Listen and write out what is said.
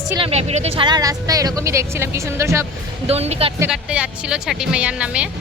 ছিলাম র্যাপিডোতে, সারা রাস্তায় এরকমই দেখছিলাম কি সুন্দর সব দণ্ডি কাটতে কাটতে যাচ্ছিল ছাটি মাইয়ার নামে।